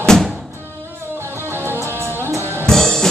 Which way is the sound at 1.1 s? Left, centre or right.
Right.